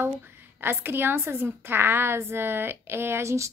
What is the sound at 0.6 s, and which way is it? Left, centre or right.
A woman's voice, right.